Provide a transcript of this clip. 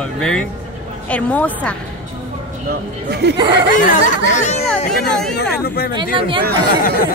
Baby. Hermosa. No. Es que no, él no puede mentir.